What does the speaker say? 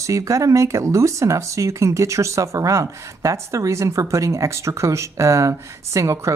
So you've got to make it loose enough so you can get yourself around. That's the reason for putting extra single